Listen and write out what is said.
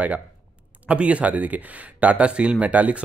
पाएगा। अभी ये सारे देखिए, टाटा स्टील, मेटालिक्स।